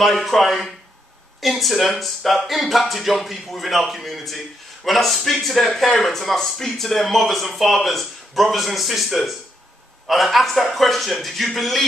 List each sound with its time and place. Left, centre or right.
0.0 s a man's voice: centre